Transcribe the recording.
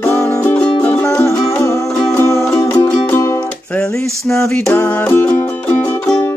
Bottom of my heart. Feliz Navidad.